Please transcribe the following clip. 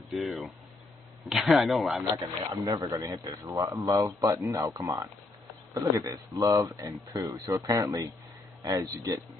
Do. I know I'm never gonna hit this love button. Oh, come on. But look at this, love and poo. So apparently, as you get